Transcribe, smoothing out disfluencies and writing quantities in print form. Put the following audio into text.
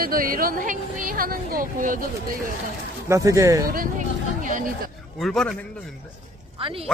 너 이런 행위하는 거 보여줘도 돼? 이거 약간 나 되게 옳은 행동이 아니죠. 올바른 행동인데? 아니.